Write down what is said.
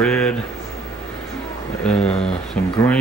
Red, some green.